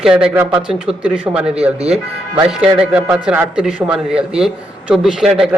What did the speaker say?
Carat এক গ্রাম পাচ্ছেন 36 Omani Real দিয়ে, 22 ক্যারেট এক গ্রাম পাচ্ছেন 38 ওমানি রিয়াল দিয়ে, 24 ক্যারেট এক গ্রাম।